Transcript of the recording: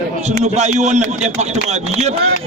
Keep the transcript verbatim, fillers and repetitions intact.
Suñu bàyyi woon nag département bi yëpp.